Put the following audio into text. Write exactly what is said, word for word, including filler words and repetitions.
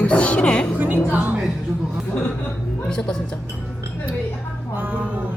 실해? 그니까. 미쳤다 진짜. 와.